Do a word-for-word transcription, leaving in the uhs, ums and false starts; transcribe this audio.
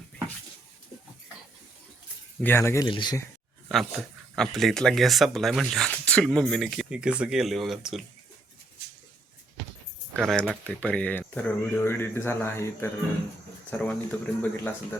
घ्यायला गेलेली शे. आप आपल्या इथला गॅस संपलाय म्हणलं, आता चूल मम्मीने की कसं केलंय बघा, चूल करायला लागतंय पर्याय. तर व्हिडिओ एडिट झाला आहे, तर सर्वांनी तोपर्यंत बघितला असेल तर.